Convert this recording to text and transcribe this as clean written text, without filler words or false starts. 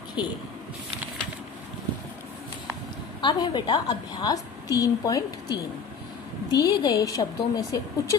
खेल। अब है बेटा अभ्यास 3.3। दिए गए शब्दों में से उचित।